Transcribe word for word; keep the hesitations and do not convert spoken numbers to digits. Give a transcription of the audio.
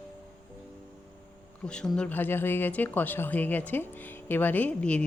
খুব সুন্দর ভাজা হয়ে গেছে, কষা হয়ে গেছে। এবারে দিয়ে।